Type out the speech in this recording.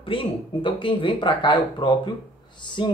Primo. Então, quem vem para cá é o próprio 5.